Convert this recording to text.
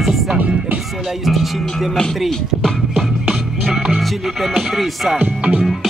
Son. Episode I used to chill with them at 3. Chill with them at 3, son.